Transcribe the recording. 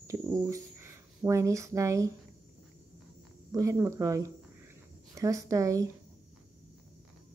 Chữ U. Wednesday, bút hết mực rồi. Thursday.